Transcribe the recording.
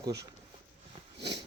Також.